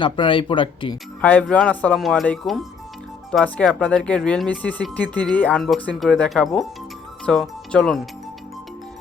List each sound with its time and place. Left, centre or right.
0.0 s speech: centre
1.2 s speech: centre